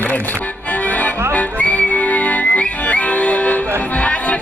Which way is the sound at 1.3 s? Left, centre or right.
Left.